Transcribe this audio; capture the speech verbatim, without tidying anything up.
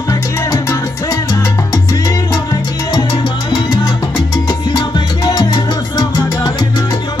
Me quiere Marcela, si no me quiere Maína, si no me quiere Rosa Magdalena, yo